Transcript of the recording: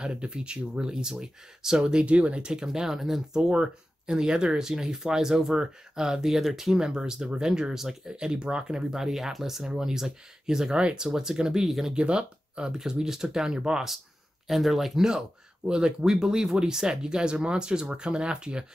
How to defeat you really easily. So they do, and they take him down. And then Thor and the others, you know, he flies over the other team members, the Revengers, like Eddie Brock and everybody, Atlas and everyone. He's like, all right, so what's it going to be? You're going to give up? Because we just took down your boss. And they're like, no, well, like, we believe what he said. You guys are monsters and we're coming after you.